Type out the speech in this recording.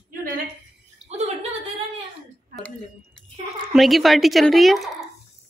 Maggi party चल रही है।